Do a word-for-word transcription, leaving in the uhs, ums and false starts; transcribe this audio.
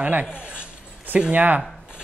Cái này xịn nha.